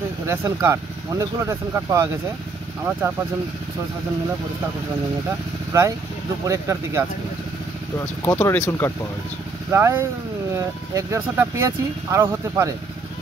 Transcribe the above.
Ration card, অনেকগুলো ration card পাওয়া গেছে। আমরা 4-5 জন, 6-7 জন মিলে পরিষ্কার করছিলাম জঙ্গলটা প্রায় দুপুর 1টার দিকে আজকে। তো আচ্ছা, কতটা রেশন কার্ড পাওয়া গেছে? প্রায় 100-150টা পেয়েছি, আরও হতে পারে।